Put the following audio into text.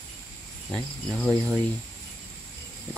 Đấy, nó hơi hơi.